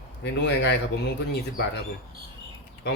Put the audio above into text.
เมนูง่ายๆครับผมลงทุน20 บาทครับผม